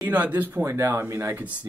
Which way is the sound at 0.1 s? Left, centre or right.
Right.